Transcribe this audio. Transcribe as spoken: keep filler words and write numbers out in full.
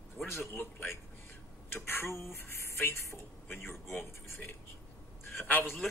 What does it look like to prove faithful when you are going through things? I was looking.